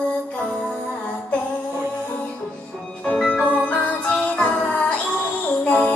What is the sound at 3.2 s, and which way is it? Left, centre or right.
Music, centre.